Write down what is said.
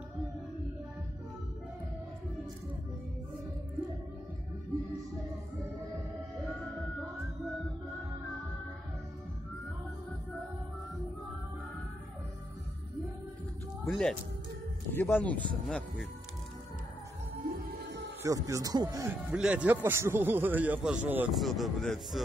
Блять, ебануться нахуй. Все в пизду. Блять, я пошел отсюда, блять, все.